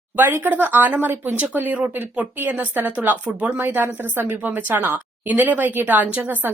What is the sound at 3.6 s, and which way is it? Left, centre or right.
A woman's voice, right.